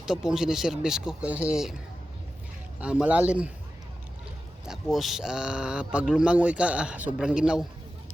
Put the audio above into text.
Ito pong siniservice ko kasi malalim. Tapos pag lumangoy ka, sobrang ginaw.